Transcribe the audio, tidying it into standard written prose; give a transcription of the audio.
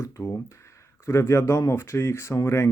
Które wiadomo w czyich są rękach.